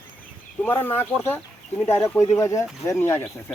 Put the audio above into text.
তোমার না করছে, তুমি ডাইরেক্ট কই দিবা যে হে নিয়ে গেছে।